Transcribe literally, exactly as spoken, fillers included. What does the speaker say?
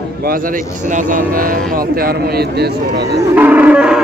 Bozor ikkisini azonda o'n olti yarim, o'n yettiga so'radi.